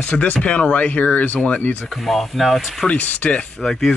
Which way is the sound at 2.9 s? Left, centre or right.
Left.